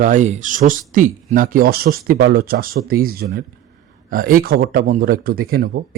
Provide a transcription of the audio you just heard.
রায়ে স্বস্তি নাকি অস্বস্তি বাড়ল 423 জনের, এই খবরটা বন্ধুরা একটু দেখে নেব।